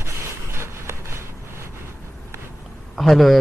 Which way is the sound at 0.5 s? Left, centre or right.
Right.